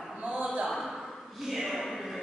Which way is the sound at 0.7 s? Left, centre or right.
Centre.